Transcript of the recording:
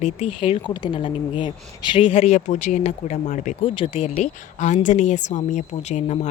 ರೀತಿ ಹೇಳ್ಕೊಡ್ತೀನಲ್ಲ ನಿಮಗೆ, ಶ್ರೀಹರಿಯ ಪೂಜೆಯನ್ನು ಕೂಡ ಮಾಡಬೇಕು, ಜೊತೆಯಲ್ಲಿ ಆಂಜನೇಯ ಸ್ವಾಮಿಯ ಪೂಜೆಯನ್ನು.